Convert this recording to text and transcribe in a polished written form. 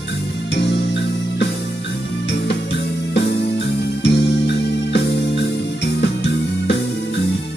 (no speech)